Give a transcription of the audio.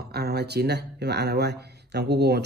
Android 9 đây, phiên bản Android dòng Google.